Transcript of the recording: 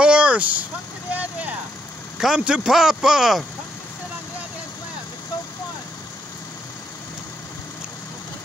Horse. Come to Dada. Come to Papa. Come to sit on Dada's lap. It's so fun.